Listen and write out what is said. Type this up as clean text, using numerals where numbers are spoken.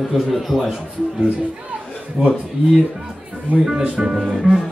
Тоже плачут, друзья. Вот, и мы начнем, пожалуй.